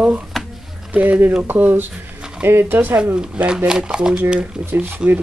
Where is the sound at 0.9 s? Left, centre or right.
Right.